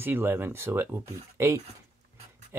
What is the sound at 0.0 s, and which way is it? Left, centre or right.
Speech, right.